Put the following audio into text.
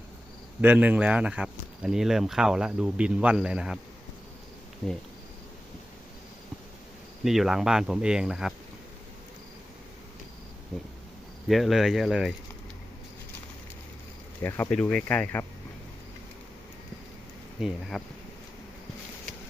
เดือนหนึ่งแล้วนะครับ อันนี้เริ่มเข้าแล้วดูบินว่อนเลยนะครับ นี่อยู่หลังบ้านผมเองนะครับ นี่ เยอะเลยเยอะเลย เดี๋ยวเข้าไปดูใกล้ๆครับ นี่นะครับ